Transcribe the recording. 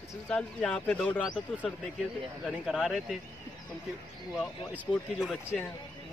पिछले साल यहाँ पे दौड़ रहा था तो सर देखिए रनिंग करा रहे थे, उनके स्पोर्ट की जो बच्चे हैं।